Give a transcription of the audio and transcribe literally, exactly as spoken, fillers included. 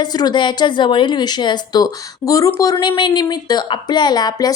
हृदयाच्या जवळील विषय असतो. गुरुपौर्णिमेनिमित्त आपल्याला आपल्या.